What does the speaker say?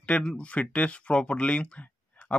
Fitted properly.